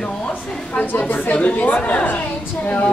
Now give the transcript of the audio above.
Nossa, ele podia ter feito isso pra gente, hein?